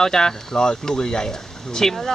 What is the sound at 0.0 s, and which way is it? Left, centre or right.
Speech, centre.